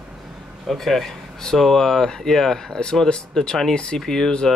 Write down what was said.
Okay, so yeah, some of the Chinese CPUs,